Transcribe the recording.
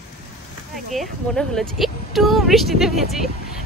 আগে মনে হলো যে একটু বৃষ্টিতে ভিজি।